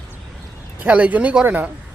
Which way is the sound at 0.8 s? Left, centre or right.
Centre.